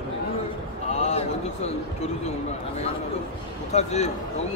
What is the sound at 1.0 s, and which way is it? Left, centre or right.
Speech, left.